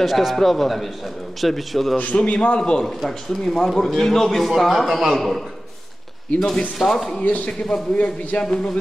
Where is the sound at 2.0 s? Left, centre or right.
Left.